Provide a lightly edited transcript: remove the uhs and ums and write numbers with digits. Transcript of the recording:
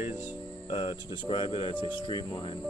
To describe it, I'd say streamlined.